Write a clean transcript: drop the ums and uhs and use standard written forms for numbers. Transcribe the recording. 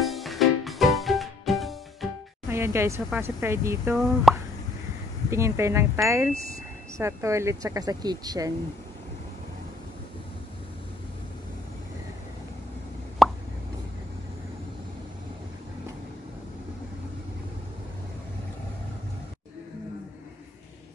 Ayan guys, papasok tayo dito. Tingin tayo ng tiles sa toilet tsaka sa kitchen.